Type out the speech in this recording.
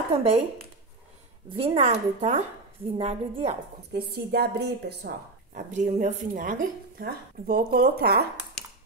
Também vinagre, tá? Vinagre de álcool. Esqueci de abrir, pessoal. Abri o meu vinagre, tá? Vou colocar.